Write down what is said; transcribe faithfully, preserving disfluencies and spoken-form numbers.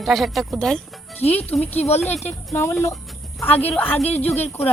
একটা কোদাল। কি তুমি কি বললে? এটা আমার ন- আগের আগের যুগের কোরআন।